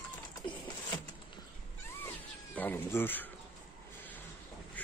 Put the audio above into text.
Balım dur.